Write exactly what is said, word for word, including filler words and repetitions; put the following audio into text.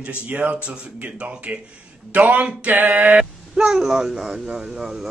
Just yell to get donkey. Donkey! La la la la la la.